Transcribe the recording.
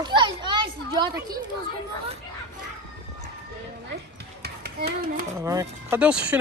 Ah, esse idiota aqui, nós vamos lá. Eu, né? Caraca. Cadê o chinelo?